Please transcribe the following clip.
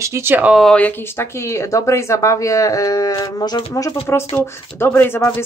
Myślicie o jakiejś takiej dobrej zabawie, może po prostu dobrej zabawie.